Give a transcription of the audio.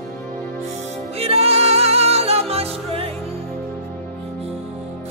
With all of my strength.